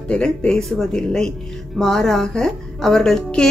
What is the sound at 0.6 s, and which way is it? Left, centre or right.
Speech, centre.